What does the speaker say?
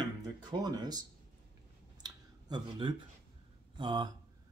The corners of the loop are